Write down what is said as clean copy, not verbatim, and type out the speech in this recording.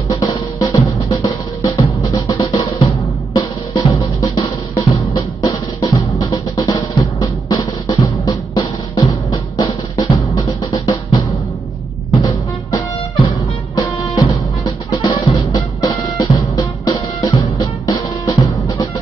(no speech)